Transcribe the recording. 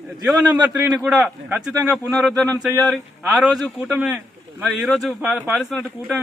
GO number 3ని కూడా ఖచ్చితంగా పునరుద్ధరణం చేయాలి. ఆ రోజు కూటమి మరి ఈ రోజు పాలిస్తున్నట్టు కూటమి.